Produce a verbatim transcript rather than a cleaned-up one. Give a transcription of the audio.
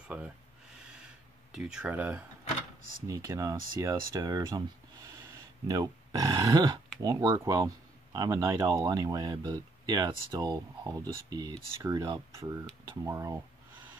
If I do try to sneak in a siesta or something. Nope. Won't work well. I'm a night owl anyway, but yeah, it's still, I'll just be screwed up for tomorrow.